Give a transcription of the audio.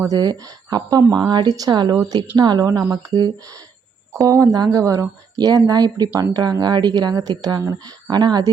போது அப்பா அம்மா அடித்தாலோ திட்டினாலோ நமக்கு கோவம் தாங்க வரும். ஏன் தான் இப்படி பண்ணுறாங்க, அடிக்கிறாங்க, திட்டுறாங்கன்னு. ஆனால் அது.